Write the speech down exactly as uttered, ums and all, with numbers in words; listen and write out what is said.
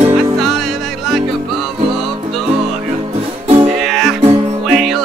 I started back like a Pavlov dog. Yeah, when you